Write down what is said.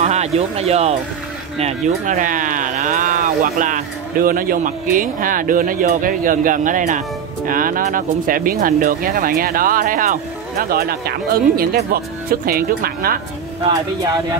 Ha, vuốt nó vô nè, vuốt nó ra đó, hoặc là đưa nó vô mặt kiến ha, đưa nó vô cái gần gần ở đây nè. Đó, nó cũng sẽ biến hình được nha các bạn nha. Đó, thấy không? Nó gọi là cảm ứng những cái vật xuất hiện trước mặt nó. Rồi bây giờ thì.